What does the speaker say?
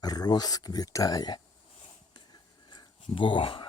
Розквітає. Бо